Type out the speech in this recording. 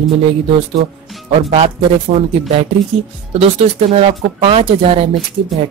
मिलेगी दोस्तों। और बात करें फ़ोन की बैटरी की, तो दोस्तों इसके अंदर आपको 5000 mAh की बैटरी।